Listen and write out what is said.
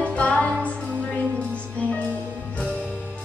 Find some breathing space.